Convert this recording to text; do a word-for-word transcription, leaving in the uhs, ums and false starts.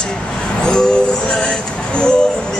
Oh, like a poor.